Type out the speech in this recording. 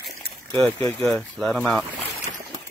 Good, good, good. Let him out.